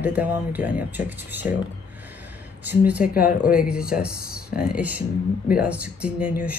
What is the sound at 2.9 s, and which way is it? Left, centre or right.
Speech, centre.